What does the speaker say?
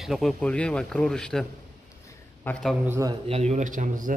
Ishlar qo'yib qo'yilgan va kiraverishda maktabimizda, ya'ni yo'lakchamizda.